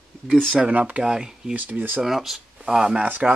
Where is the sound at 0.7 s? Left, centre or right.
Right.